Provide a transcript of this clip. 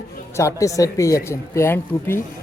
চারটে সেট পেয়ে যাচ্ছেন, প্যান্ট, টুপি।